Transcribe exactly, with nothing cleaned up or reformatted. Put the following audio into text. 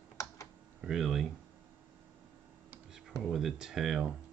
Really. It's probably the tail.